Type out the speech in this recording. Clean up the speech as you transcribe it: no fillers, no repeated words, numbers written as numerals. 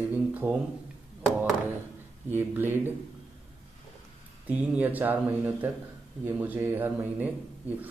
Shaving foam और ये blade 3 या 4 महीनों तक ये मुझे हर महीने ये।